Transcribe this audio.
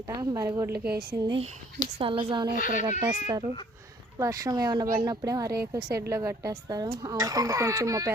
బరిగొడ్లకి వేసింది. చల్లజామున ఇక్కడ కట్టేస్తారు. వర్షం ఏమైనా పడినప్పుడే ఆ రేకు షెడ్లో కట్టేస్తారు. అవతల కొంచెం.